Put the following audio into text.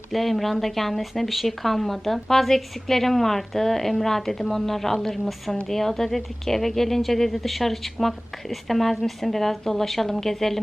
Emrah'ın da gelmesine bir şey kalmadı. Bazı eksiklerim vardı. Emrah dedim onları alır mısın diye. O da dedi ki eve gelince dedi dışarı çıkmak istemez misin? Biraz dolaşalım, gezelim.